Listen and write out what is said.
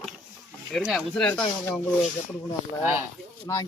எடுங்க உசுரா. உங்களுக்கு சப்போர்ட் பண்ணுவாங்கல்ல. நான்.